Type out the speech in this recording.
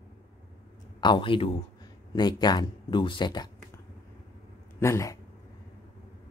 เอาให้ดูในการดูเซตอะ นั่นแหละ